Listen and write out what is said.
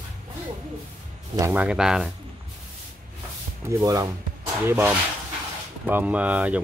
Dàn Makita nè, với bộ lông, với bom. Bom dùng.